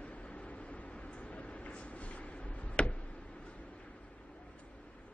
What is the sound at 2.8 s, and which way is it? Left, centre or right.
Tick-tock, left.